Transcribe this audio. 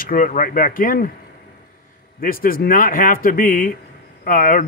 Screw it right back in. This does not have to be, or